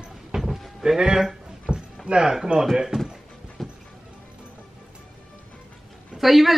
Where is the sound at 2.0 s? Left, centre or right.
Right.